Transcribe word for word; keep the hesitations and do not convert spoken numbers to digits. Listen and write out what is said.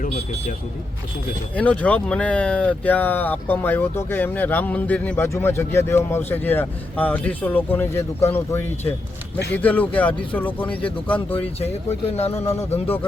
નથી અત્યાર સુધી, તો શું કહેશો? એનો જવાબ મને ત્યાં આપવામાં આવ્યો હતો કે એમને રામ મંદિરની બાજુમાં જગ્યા દેવામાં આવશે, જે આ અઢીસો લોકોની જે દુકાનો તોડી છે. મેં કીધેલું કે અઢીસો લોકોની જે દુકાન તોડી છે એ કોઈ કોઈ નાનો નાનો ધંધો.